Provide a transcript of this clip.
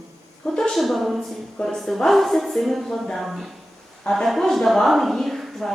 Отож оборонці користувалися цими плодами, а також давали їх тваринам.